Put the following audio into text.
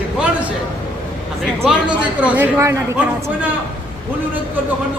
કોણ છે? આ મેઘવાળનો દીકરો છે. મેઘવાળના દીકરા પણ હું છે. કોઈના ઓલું નથી કરતો, પણ.